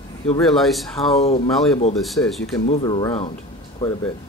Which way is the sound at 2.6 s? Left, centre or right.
Left.